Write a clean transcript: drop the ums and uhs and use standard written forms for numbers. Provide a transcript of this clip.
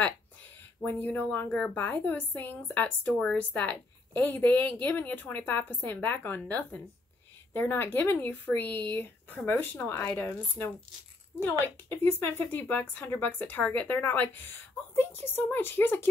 But when you no longer buy those things at stores that, A, they ain't giving you 25% back on nothing. They're not giving you free promotional items. No, you know, like if you spend 50 bucks, 100 bucks at Target, they're not like, oh, thank you so much. Here's a